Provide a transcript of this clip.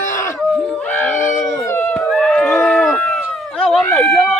અરે ઓમ નહીં જવાનું.